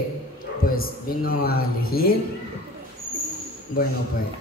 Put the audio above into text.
Pues vino a elegir. Bueno, pues.